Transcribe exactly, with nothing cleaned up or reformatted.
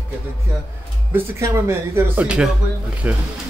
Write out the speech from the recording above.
Mister Cameraman, you gotta see. Okay, okay.